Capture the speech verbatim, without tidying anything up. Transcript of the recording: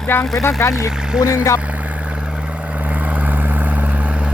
อย่างเป็นทางการอีกคู่หนึ่งครับ